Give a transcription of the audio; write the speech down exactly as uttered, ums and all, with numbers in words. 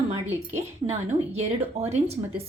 ಮಾಡಲಿಕ್ಕೆ ನಾನು ಎರಡು ಆರೆಂಜ್ ಮತ್ತು.